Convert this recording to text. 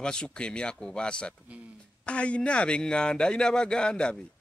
Abasukka emyaka oba 30, ayina ab'eŋŋanda, ayina baganda be.